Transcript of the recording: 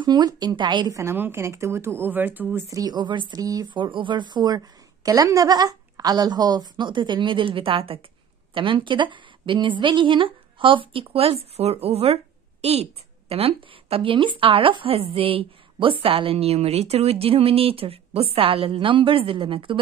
Whole انت عارف أنا ممكن اكتبه 2 over 2، 3 over 3، 4 over 4. كلامنا بقى على ال half، نقطة ال middle بتاعتك، تمام كده؟ بالنسبة لي هنا half equals 4 over 8، تمام؟ طب يا ميس اعرفها إزاي؟ بص على ال numerator وال denominator، بص على ال numbers اللي مكتوبة.